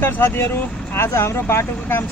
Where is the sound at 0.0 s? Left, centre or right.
Left.